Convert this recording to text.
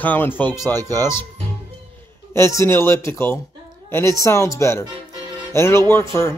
Common folks like us. It's an elliptical, and it sounds better. And it'll work for